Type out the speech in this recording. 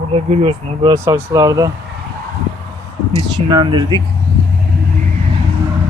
Burada görüyorsunuz, böyle saksılarda biz çimlendirdik.